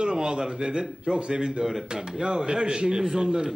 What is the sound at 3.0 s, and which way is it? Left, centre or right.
Speech, centre.